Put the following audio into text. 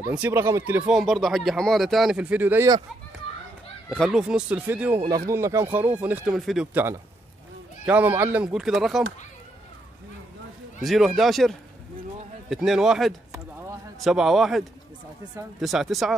نسيب رقم التليفون برضه حق حمادة تاني في الفيديو دي، نخلوه في نص الفيديو وناخذوا لنا كام خروف ونختم الفيديو بتاعنا. كام يا معلم؟ قول كده الرقم. 011 21 71 71 99.